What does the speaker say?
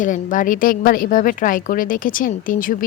বাড়িতে একবার এভাবে ট্রাই করে দেখেছেন? 300।